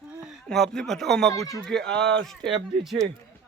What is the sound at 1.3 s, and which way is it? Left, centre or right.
Speech, centre.